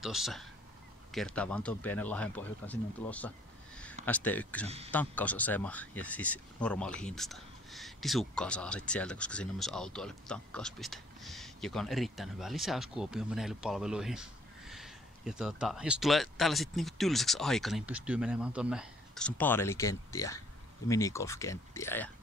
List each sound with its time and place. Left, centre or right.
0.0 s speech: centre
4.6 s speech: centre
4.9 s speech: centre